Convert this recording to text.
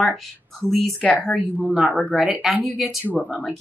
Please get her. You will not regret it. And you get two of them. Like,